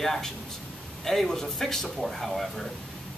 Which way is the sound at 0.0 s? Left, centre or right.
Centre.